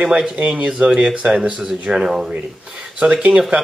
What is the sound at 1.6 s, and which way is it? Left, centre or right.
Speech, centre.